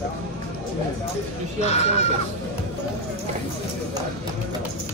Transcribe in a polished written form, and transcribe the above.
只需要。